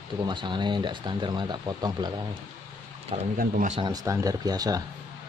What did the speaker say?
Itu pemasangannya tidak standar, malah tak potong belakangnya. Kalau ini kan pemasangan standar biasa.